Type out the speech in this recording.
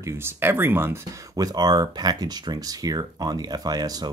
Produce every month with our packaged drinks here on the FISO